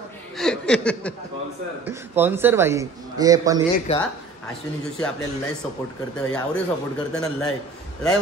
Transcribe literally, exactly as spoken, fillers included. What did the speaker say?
Sponsor भाई. ये पण ये का अश्विनी जोशी आपल्याला लय सपोर्ट करते, यावर सपोर्ट करते ना लय लय.